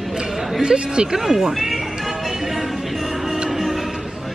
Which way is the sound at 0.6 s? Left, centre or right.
Right.